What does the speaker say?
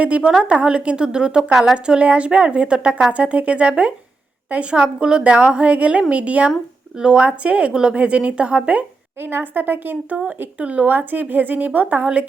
দিব না, তাহলে কিন্তু দ্রুত কালার চলে আসবে আর ভেতরটা কাঁচা থেকে যাবে। তাই সবগুলো দেওয়া হয়ে গেলে মিডিয়াম লো আঁচে এগুলো ভেজে নিতে হবে। এই নাস্তাটা কিন্তু একটু লো আঁচেই ভেজে নিব, তাহলে।